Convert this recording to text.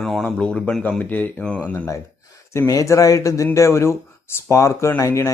Blue ribbon committee എന്നുണ്ടായത്. മേജറായിട്ട് ഇതിന്റെ ഒരു spark 19.